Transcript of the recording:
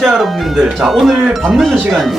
여러분들, 자, 오늘 밤늦은 시간이에요.